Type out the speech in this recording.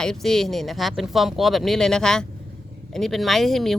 FC นี่นะคะ เป็นฟอร์มกอแบบนี้เลยนะคะ อันนี้เป็นไม้ที่มี